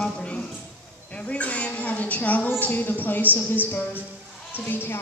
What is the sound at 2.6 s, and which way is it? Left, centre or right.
A woman's voice, left.